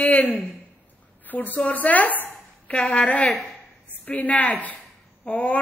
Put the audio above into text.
Food sources: carrot, spinach, all.